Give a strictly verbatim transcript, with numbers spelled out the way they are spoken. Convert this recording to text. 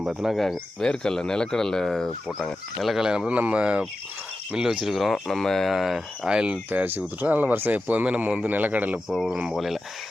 பார்த்தீங்கன்னா வேர்க்கடலை, நிலக்கடலை போட்டாங்க. நிலக்கடலை என்ன பண்ணோம், நம்ம மில்லு வச்சுருக்குறோம், நம்ம ஆயில் தயாரித்து கொடுத்துட்டோம். அதனால் வருஷம் எப்போதுமே நம்ம வந்து நிலக்கடலை போடுவோம் நம்ம கொல்லையில்.